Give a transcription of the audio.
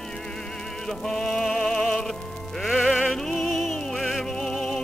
Gud har en.